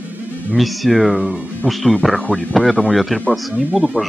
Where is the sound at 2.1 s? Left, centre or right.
Centre.